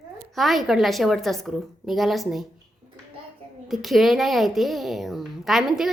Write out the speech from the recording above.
हा इकडला शेवटचा स्क्रू निघालाच नाही. ते खिळे नाही आहे ते, काय म्हणते?